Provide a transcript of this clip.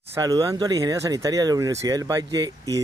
Saludando a la ingeniera sanitaria de la Universidad del Valle y